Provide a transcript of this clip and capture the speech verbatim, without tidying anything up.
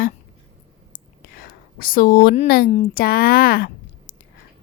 ศูนย์หนึ่งจ้า